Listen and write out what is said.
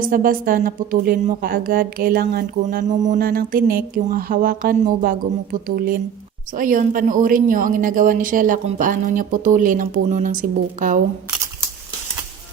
Basta-basta na putulin mo kaagad, kailangan kunan mo muna ng tinik yung hahawakan mo bago mo putulin. So ayun, panuorin nyo ang ginagawa ni Sheila kung paano niya putulin ang puno ng sibukaw.